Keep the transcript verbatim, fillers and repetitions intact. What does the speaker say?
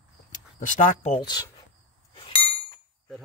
The stock bolts that